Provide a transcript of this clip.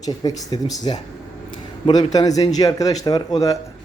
Çekmek istedim size. Burada bir tane zenci arkadaş da var. O da.